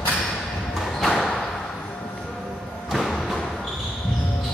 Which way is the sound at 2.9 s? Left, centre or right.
Centre.